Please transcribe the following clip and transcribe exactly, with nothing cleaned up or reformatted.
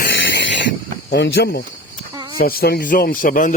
Oynayacak mı? Saçların güzel olmuş ya. Ben de.